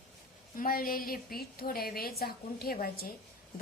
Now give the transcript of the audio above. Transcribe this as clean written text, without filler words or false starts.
मळलेले पीठ थोड्या वेळ झाकून ठेवायचे.